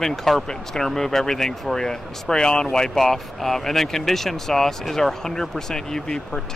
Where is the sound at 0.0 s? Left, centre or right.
Centre.